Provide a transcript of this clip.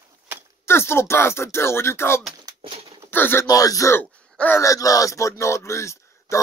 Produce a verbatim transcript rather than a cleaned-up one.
This little bastard too when you come visit my zoo. And at last but not least,